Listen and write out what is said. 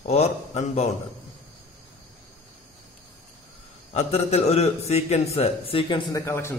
Or unbounded. അത്തരത്തിൽ ഒരു സീക്വൻസിന്റെ collection.